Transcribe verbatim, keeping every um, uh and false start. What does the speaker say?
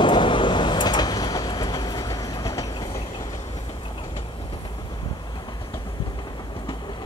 (no speech)